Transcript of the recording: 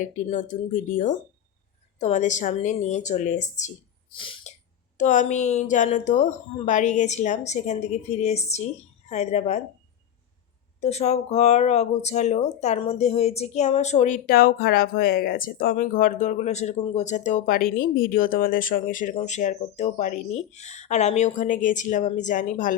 একটি নতুন ভিডিও তোমাদের সামনে নিয়ে চলে এসেছি। তো আমি জানো তো বাড়ি গেছিলাম, সেখান থেকে ফিরে এসেছি হায়দ্রাবাদ। তো সব ঘর অগোছালো, তার মধ্যে হয়েছে কি আমার শরীরটাও খারাপ হয়ে গেছে। তো আমি ঘর দোরগুলো সেরকম গোছাতেও পারিনি, ভিডিও তোমাদের সঙ্গে সেরকম শেয়ার করতেও পারিনি। আর আমি ওখানে গেছিলাম, আমি জানি ভালো।